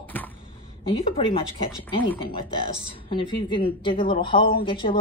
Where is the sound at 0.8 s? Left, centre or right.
Centre.